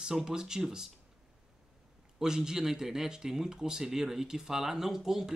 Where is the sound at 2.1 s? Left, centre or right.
Centre.